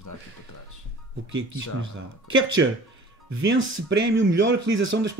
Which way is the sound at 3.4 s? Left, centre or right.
Right.